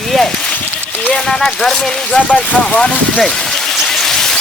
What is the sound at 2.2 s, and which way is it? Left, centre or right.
Speech, left.